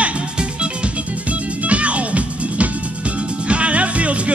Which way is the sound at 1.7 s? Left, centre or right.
Right.